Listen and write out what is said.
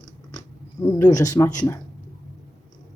Дуже смачно.